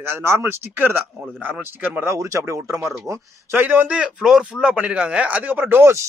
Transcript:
அது normal sticker தான், உங்களுக்கு நார்மல் ஸ்டிக்கர் மாதிரி தான் உரிச்சு அப்படியே ஒட்டுற மாதிரி இருக்கும். ஸோ இதை வந்து ஃப்ளோர் ஃபுல்லாக பண்ணியிருக்காங்க. அதுக்கப்புறம் டோர்ஸ்.